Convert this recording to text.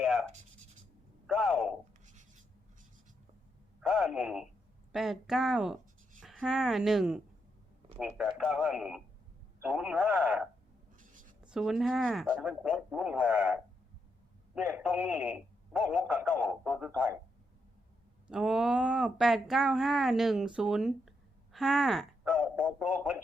8951 8951 8951 05 05 มันเป็น 05 เลขตรงนี้บ่ 6 กับ 9 ตัวสุดท้าย โอ้ 895105 ก็ตัวเพิ่น